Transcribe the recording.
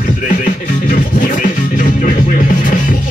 (no speech)